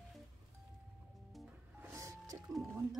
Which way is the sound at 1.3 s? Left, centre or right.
Centre.